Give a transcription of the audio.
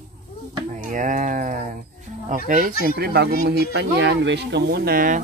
Ayan. Okay, siyempre bago mo hipan yan, wish ka muna.